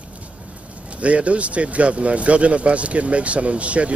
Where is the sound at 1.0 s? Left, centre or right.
Right.